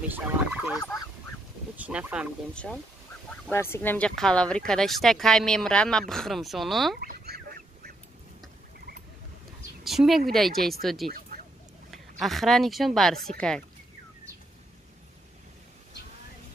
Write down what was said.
Мешаванд тез. Ҳеч нафаҳмидем шон. Барсик намҷа қалаврӣ када шита, кай мемиранд, ма бихӯрам шону. Чӣ мегӯй, да иҷа истоди? Охранникшон Барсикай.